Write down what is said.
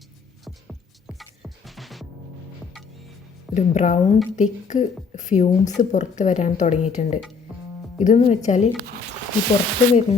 ഒരു ബ്രൗൺ തിക്ക് ഫ്യൂംസ് പുറത്ത് വരാൻ തുടങ്ങിയിട്ടുണ്ട്. ഇതെന്ന് വെച്ചാൽ ഈ പുറത്ത് വരുന്ന